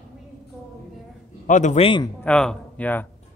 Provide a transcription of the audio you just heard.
Oh, the wind. Oh, yeah.